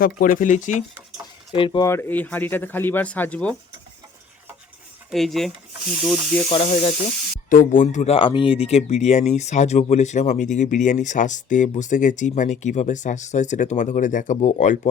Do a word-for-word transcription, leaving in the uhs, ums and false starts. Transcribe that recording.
সব করে ফেলেছি। এরপর এই হাঁড়িটাতে খালি এবার সাজবো। এই যে দুধ দিয়ে করা হয়ে গেছে। তো বন্ধুরা, আমি এদিকে বিরিয়ানি সাজবো বলেছিলাম, আমি এদিকে বিরিয়ানি সাজতে বসে গেছি। মানে কীভাবে সাজতে হয় সেটা তোমাদের করে দেখাবো অল্প।